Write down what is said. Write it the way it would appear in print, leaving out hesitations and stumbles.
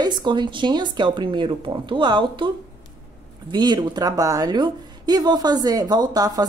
Três correntinhas, que é o primeiro ponto alto, viro o trabalho e vou voltar a fazer.